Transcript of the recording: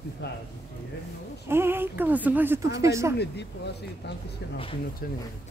Tardi qui, non lo so. É, então, as lojas tudo Ah, ma è fechadas. Lunedì, può essere che tanti siano, qui non c'è niente.